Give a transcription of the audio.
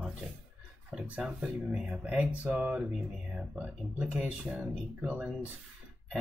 Logic. For example, we may have XOR, we may have implication, equivalence,